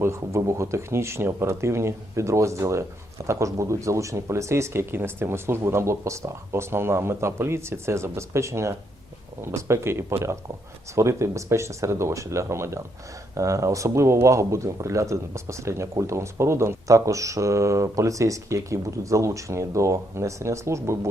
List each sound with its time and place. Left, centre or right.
0.0 s a man's voice: right